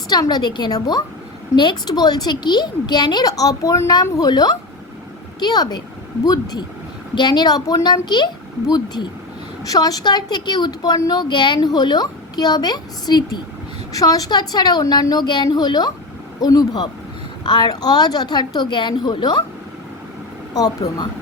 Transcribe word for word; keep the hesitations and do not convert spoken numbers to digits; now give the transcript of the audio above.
আমরা দেখে নেব। নেক্সট বলছে কি, জ্ঞানের অপর নাম হলো কি হবে? বুদ্ধি। জ্ঞানের অপর নাম কি? বুদ্ধি। সংস্কার থেকে উৎপন্ন জ্ঞান হলো কি হবে? স্মৃতি। সংস্কার ছাড়া অন্যান্য জ্ঞান হলো অনুভব। আর অযথার্থ জ্ঞান হলো অপ্রমা।